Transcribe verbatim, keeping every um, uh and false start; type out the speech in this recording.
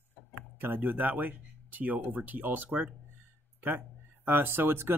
Can I do it that way? T O over T all squared. Okay. Uh, so it's going